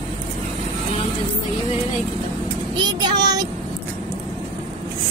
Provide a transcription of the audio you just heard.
ये देखो।